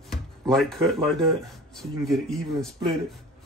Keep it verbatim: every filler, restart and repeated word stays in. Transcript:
Light cut like that, so you can get it evenly split it.